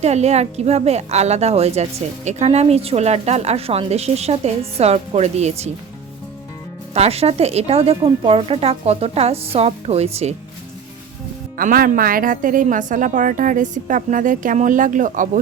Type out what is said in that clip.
Layer কিভাবে আলাদা হয়ে যাচ্ছে। এখানে আমি ছোলার ডাল আর সন্দেশের সাথে সার্ভ করে দিয়েছি। তার সাথে এটাও দেখুন পরোটাটা কতটা সফট হয়েছে। আমার মায়ের হাতের এই মশলা পরোটার রেসিপি আপনাদের কেমন লাগলো?